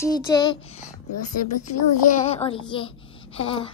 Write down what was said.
चीजें वैसे बिखरी हुई है और ये है।